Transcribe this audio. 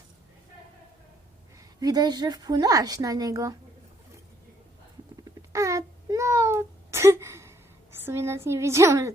Widać, że wpłynęłaś na niego. A, no. W sumie nawet nie wiedziałam, że